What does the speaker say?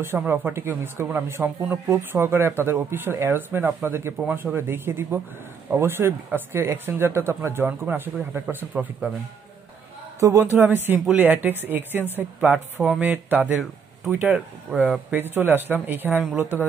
অবশ্যই আমরা অফারটি কেউ মিস করবো না। আমি সম্পূর্ণ প্রুফ সহকারে তাদের অফিসিয়াল অ্যারেঞ্জমেন্ট আপনাদেরকে প্রমাণ সহকারে দেখিয়ে দিব। অবশ্যই আজকে এক্সচেঞ্জারটা তো আপনারা জয়েন করবেন, আশা করি 100% প্রফিট পাবেন। তো বন্ধুরা, আমি সিম্পলি অ্যাটেক্স এক্সচেঞ্জ সাইট প্ল্যাটফর্মে তাদের টুইটার পেজে চলে আসলাম। এইখানে আমি মূলত তাদের